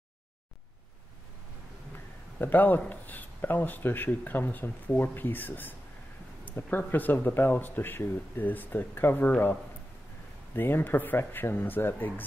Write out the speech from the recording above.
The baluster chute comes in four pieces. The purpose of the baluster chute is to cover up the imperfections that exist.